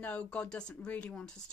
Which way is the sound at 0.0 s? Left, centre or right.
Centre.